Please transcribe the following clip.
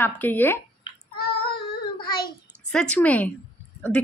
आपके ये? भाई। सच में?